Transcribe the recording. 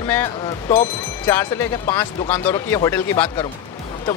मैं टॉप 4 से लेकर 5 दुकानदारों की होटल की बात करूं तो।